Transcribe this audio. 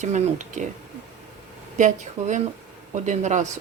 Минутки. 5 хвилин один раз.